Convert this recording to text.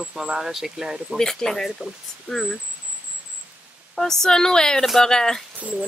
Opp med å være skikkelig høydepunkt. Virkelig høydepunkt. Og så nå er jo det bare noen